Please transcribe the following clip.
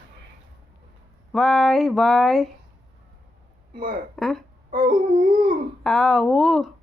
Bye bye. ఆవు.